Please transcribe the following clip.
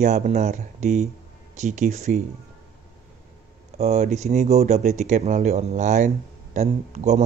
Ya benar, di CGV. Di sini gue udah beli tiket melalui online dan gue.